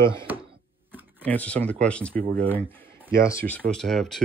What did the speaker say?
Answer some of the questions people are getting. Yes, you're supposed to have two.